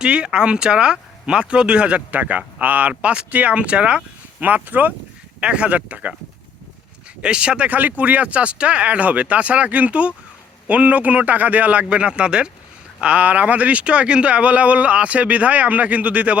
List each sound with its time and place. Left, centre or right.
0.0 s speech: centre
4.4 s speech: right
7.2 s speech: centre